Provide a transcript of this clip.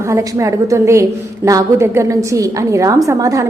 మహాలక్ష్మి అడుగుతుంది. నాగు దగ్గర నుంచి అని రామ్ సమాధానం.